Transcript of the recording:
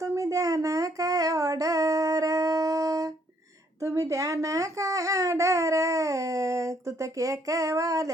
तुम्ही द्या ना काय ऑर्डर, तुम्ही द्या ना काय ऑर्डर, तू तर केकवाल्या.